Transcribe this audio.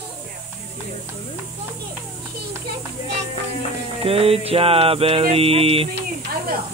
Good job, Ellie. I will.